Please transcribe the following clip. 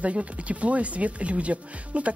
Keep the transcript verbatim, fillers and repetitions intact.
Дает тепло и свет людям. Ну, так.